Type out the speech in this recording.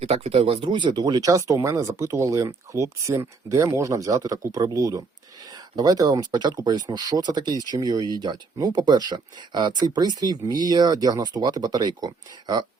І так, вітаю вас, друзі. Доволі часто у мене запитували хлопці, де можна взяти таку приблуду. Давайте я вам спочатку поясню, що це таке і з чим його їдять. Ну, по-перше, цей пристрій вміє діагностувати батарейку.